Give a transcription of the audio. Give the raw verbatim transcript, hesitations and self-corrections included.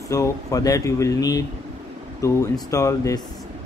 So for that you will need to install this.